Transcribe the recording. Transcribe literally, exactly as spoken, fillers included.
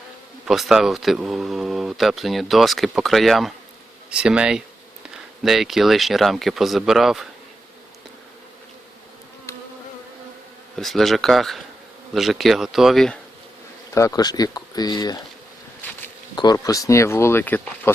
Поставив утеплені доски по краям сімей. Деякі лишні рамки позабирав. Ось в лежаках, лежаки готові. Також і, і корпусні вулики.